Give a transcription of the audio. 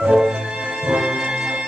(no speech)